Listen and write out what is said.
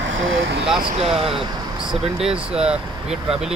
So last 7 days we are traveling.